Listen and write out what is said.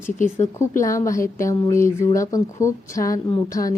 केस खूप लांब आहेत, त्यामुळे जुडा पण खूप छान मोठा आणि.